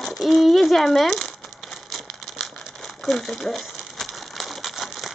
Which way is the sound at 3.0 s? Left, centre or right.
Centre.